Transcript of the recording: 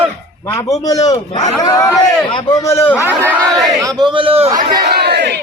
మా భూములు, మా భూములు, మా భూములు.